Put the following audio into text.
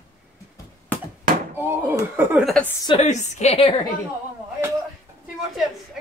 Oh, that's so scary. One more, one more. Okay, well, two more tips.